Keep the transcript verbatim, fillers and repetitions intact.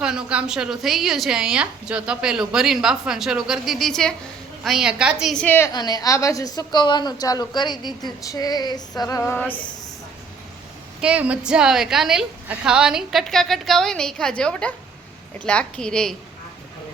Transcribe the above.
બાફવાનું કામ શરૂ થઈ ગયું છે અહીંયા. જો, તપેલું ભરીને બાફવાનું શરૂ કરી દીધી છે. અહીંયા કાચી છે અને આ બાજુ સુકવવાનું ચાલુ કરી દીધું છે. સરસ, કેવી મજા આવે કાનિલ આ ખાવાની. કટકા કટકા હોય ને એ ખાજે હો બેટા, એટલે આખી રે.